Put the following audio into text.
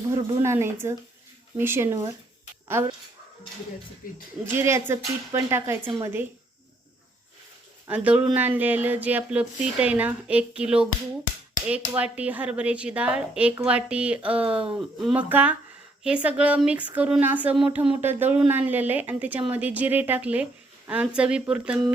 भरडून आणायचं मिशनवर. जिऱ्याचं पीठ पण टाकायचं मध्ये. आणि दळून आणलेलं जे आपलं पीठ आहे ना, 1 किलो गहू, 1 वाटी हरभऱ्याची डाळ, 1 वाटी मका, हे सगळं मिक्स करून असं मोठं मोठं दळून आणलेलं आहे आणि त्याच्यामध्ये जिरे टाकले आणि चवीपुरतं.